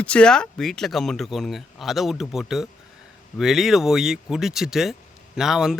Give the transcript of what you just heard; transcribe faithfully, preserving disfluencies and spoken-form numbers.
குடிச்சா வீட்டில் கம்முன்னு இருக்கணுங்க. அதை விட்டு போட்டு வெளியில் போய் குடிச்சிட்டு நான் வந்து.